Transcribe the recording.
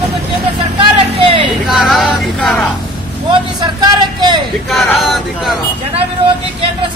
ಕೇಂದ್ರ ಸರ್ಕಾರಕ್ಕೆ, ಮೋದಿ ಸರ್ಕಾರಕ್ಕೆ, ಜನ ವಿರೋಧಿ ಕೇಂದ್ರ.